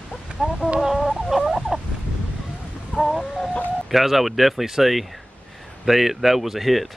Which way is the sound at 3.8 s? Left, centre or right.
Centre.